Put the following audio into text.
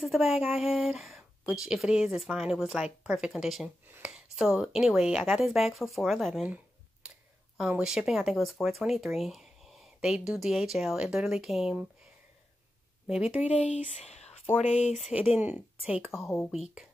This is the bag I had, which if it is, it's fine. It was like perfect condition. So anyway, I got this bag for $4.11. With shipping, I think it was $4.23. They do DHL. It literally came maybe 3 days, 4 days. It didn't take a whole week.